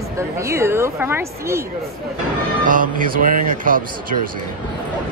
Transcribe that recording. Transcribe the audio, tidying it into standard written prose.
The view from our seats. He's wearing a Cubs jersey.